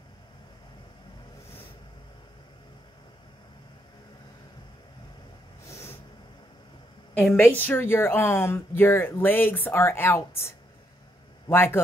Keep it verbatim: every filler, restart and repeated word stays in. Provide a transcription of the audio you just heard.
And make sure your um your legs are out like a